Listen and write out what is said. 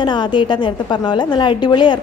ഞാൻ ആദ്യമായിട്ടാണ് നേരത്തെ പറഞ്ഞ പോലെ നല്ല അടിപൊളി.